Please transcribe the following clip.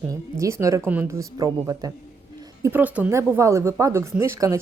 Дійсно рекомендую спробувати. І просто небувалий випадок: знижка на